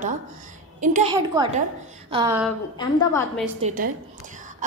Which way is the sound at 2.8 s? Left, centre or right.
Centre.